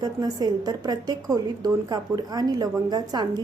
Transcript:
नसेल तर प्रत्येक खोलीत 2 कापूर आणि लवंगा चांदी.